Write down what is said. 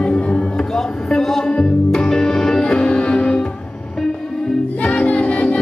Encore plus fort.